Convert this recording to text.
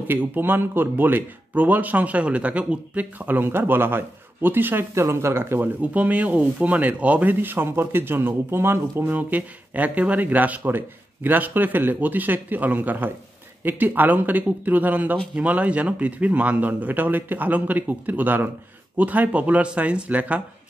উপমান বলে প্রবল সংশয় হলে তাকে উৎপ্রেক্ষা অলঙ্কার বলা হয়। অতিশয়োক্তি অলঙ্কার কাকে বলে? উপমেয় ও উপমানের অভেদী সম্পর্কের জন্য উপমান উপমেয়কে একেবারে গ্রাস করে ফেললে অতিশয়োক্তি অলঙ্কার হয়। একটি আলংকারিক উক্তির উদাহরণ দাও। হিমালয় যেন পৃথিবীর মানদণ্ড, এটা হলো একটি আলংকারিক উক্তির উদাহরণ। কোথায় পপুলার সায়েন্স লেখা?